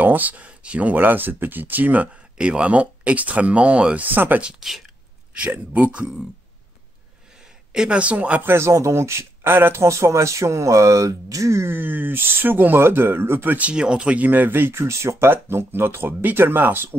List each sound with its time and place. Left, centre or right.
0.0 s speech: right
4.5 s speech: centre
5.3 s speech: centre
7.7 s speech: centre
8.5 s speech: right
13.6 s speech: centre